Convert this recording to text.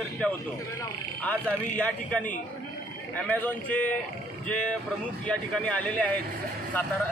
होतो. आज आम्ही या ठिकाणी ॲमेझॉनचे जे प्रमुख या ठिकाणी आलेले आहेत सातारा.